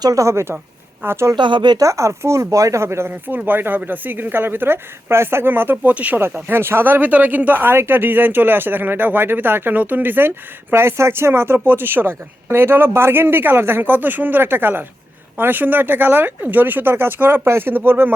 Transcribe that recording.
আঁচলটা হবে এটা, আঁচলটা হবে এটা, আর ফুল বডিটা হবে এটা। দেখেন ফুল বডিটা হবে এটা sea green colour ভিতরে, প্রাইস থাকবে মাত্র 2500 টাকা। দেখেন সাদার ভিতরে কিন্তু আরেকটা ডিজাইন চলে আসে, দেখেন এটা হোয়াইটের ভিতরে আরেকটা নতুন ডিজাইন, প্রাইস থাকছে মাত্র 2500 টাকা। মানে এটা হলো বার্গেন্ডি কালার, দেখেন কত সুন্দর একটা কালার, অনেক সুন্দর একটা কালার, জরি সুতার কাজ করা, প্রাইস কিন্তু পড়বে।